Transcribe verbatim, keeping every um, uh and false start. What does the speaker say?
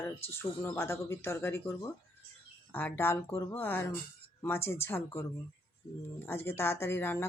হচ্ছে শুকনো বাঁধাকপির তরকারি করব, আর ডাল করব, আর মাছের ঝাল করব। আজকে তাড়াতাড়ি রান্না।